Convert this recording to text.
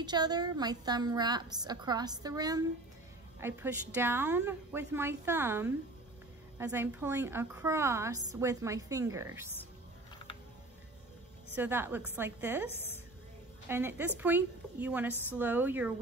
Each other, my thumb wraps across the rim. I push down with my thumb as I'm pulling across with my fingers. So that looks like this. And at this point, you want to slow your